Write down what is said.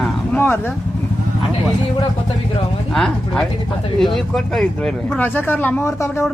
అమ్మవారిదా? అంటే ఇది కూడా కొత్త విగ్రహం అది? ఇప్పుడు పెట్టింది కొత్త విగ్రహం. ఇది కొత్త విగ్రహమే. ఇప్పుడు రజాకారులు అమ్మవారి తలకాయ కూడా.